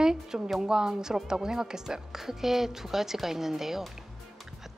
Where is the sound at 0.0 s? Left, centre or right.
Centre.